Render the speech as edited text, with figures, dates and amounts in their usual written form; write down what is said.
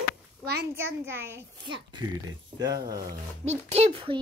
완전 잘했어. 그랬어. 밑에.